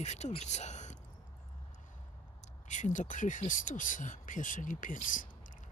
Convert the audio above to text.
W Tulcach. Święto Krwi Chrystusa, 1 lipiec.